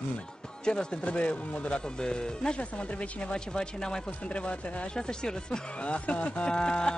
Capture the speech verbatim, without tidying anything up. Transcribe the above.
Nimeni. Ce vrea să te întrebe un moderator de... N-aș vrea să mă întrebe cineva ceva ce n-am mai fost întrebată. Aș vrea să știu răspunsul.